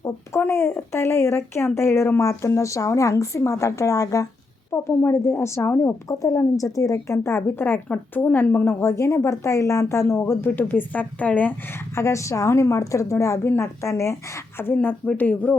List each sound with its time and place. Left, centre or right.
0.0 s a woman's voice: left
4.7 s a woman's voice: left
11.9 s a woman's voice: left; by 15.5 s centre